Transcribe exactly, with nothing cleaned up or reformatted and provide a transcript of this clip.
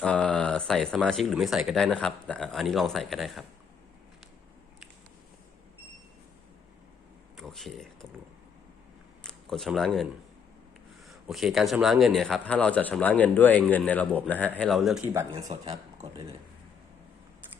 ใส่สมาชิกหรือไม่ใส่ก็ได้นะครับ แต่อันนี้ลองใส่ก็ได้ครับ โอเคตกลง กดชำระเงิน โอเค การชำระเงินเนี่ยครับ ถ้าเราจะชำระเงินด้วยเงินในระบบนะฮะ ให้เราเลือกที่บัตรเงินสดครับ กดได้เลย